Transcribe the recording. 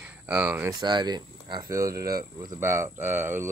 Inside it, I filled it up with about a